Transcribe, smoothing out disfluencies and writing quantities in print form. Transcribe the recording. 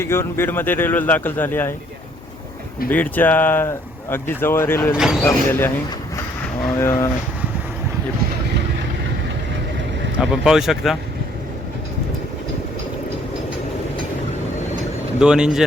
घेऊन बीडमध्ये रेल्वे दाखल झाली आहे. बीडच्या अगदी जवळ रेल्वे येऊन थांबलेली आहे. आपण पाहू शकता, दोन इंजिन.